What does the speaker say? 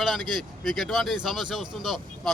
మీకు ఎటువంటి సమస్య వస్తుందో.